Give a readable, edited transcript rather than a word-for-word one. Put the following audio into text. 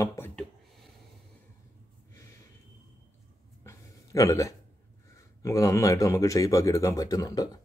പറ്റും. കണ്ടല്ലേ, നമുക്ക് നന്നായിട്ട് ഷേപ്പാക്കി എടുക്കാൻ പറ്റുന്നുണ്ട്.